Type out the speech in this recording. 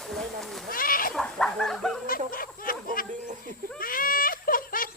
ไล่นำอยู่ครับ ช่างพงดึงนะครับช่างพงดึง